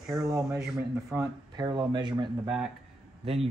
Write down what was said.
Parallel measurement in the front, parallel measurement in the back. Then you